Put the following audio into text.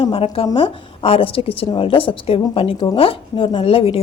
மறக்காமல் RST kitchen வேர்ல்டை சப்ஸ்கிரைபும் பண்ணிக்கோங்க. இன்னொரு நல்ல வீடியோ.